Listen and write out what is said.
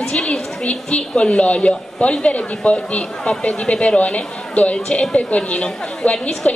Fusilli fritti con l'olio, polvere di peperone dolce e pecorino guarniscono.